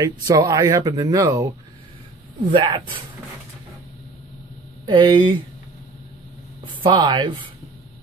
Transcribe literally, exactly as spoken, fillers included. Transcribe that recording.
So I happen to know that A five.